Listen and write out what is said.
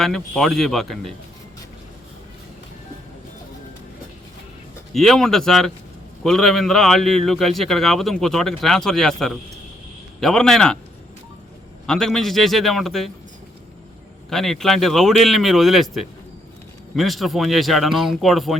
పాడు చేయబాకండి. ఏముంటుంది సార్, కొల్లు రవీంద్ర వాళ్ళు వీళ్ళు కలిసి ఇక్కడ కాకపోతే ఇంకో చోటకి ట్రాన్స్ఫర్ చేస్తారు ఎవరినైనా, అంతకుమించి చేసేది ఏముంటుంది? కానీ ఇట్లాంటి రౌడీల్ని మీరు వదిలేస్తే, మినిస్టర్ ఫోన్ చేశాడనో ఇంకోటి ఫోన్.